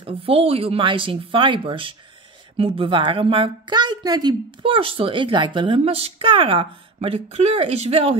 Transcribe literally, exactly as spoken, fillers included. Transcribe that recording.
Volumizing Fibers moet bewaren. Maar kijk naar die borstel. Het lijkt wel een mascara. Maar de kleur is wel